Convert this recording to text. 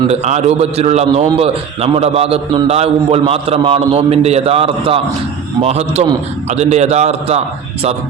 ആ രൂപത്തിലുള്ള നോമ്പ് നമ്മുടെ ഭാഗത്തുനിന്നുണ്ടാകുമ്പോൾ മാത്രമാണ് നോമ്പിന്റെ യഥാർത്ഥ മഹത്വം, അതിന്റെ യഥാർത്ഥ.